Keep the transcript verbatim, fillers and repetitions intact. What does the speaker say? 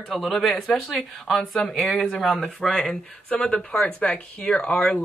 A little bit, especially on some areas around the front, and some of the parts back here are